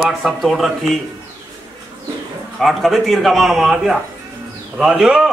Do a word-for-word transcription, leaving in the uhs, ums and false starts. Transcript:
सब तोड़ रखी, खाट का भी तीर का मान बना दिया। राजू।